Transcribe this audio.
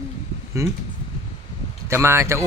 หืม จะมาจะ